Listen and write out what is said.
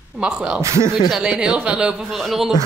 Mag wel. Moet je alleen heel ver lopen voor een onder.